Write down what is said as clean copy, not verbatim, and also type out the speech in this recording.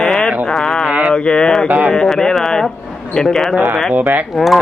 ตร 6 โอเคโอเคอันนี้อะไรเป็นแก๊ส blowback Blowback.